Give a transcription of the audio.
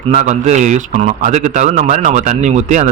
புண்ணாக்கு வந்து யூஸ் பண்ணணும். அதுக்கு தகுந்த மாதிரி நம்ம தண்ணி ஊற்றி அந்த